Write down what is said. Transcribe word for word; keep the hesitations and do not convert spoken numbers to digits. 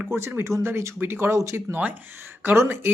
করছেন মিঠুনদার এই ছবিটি করা উচিত নয়, কারণ।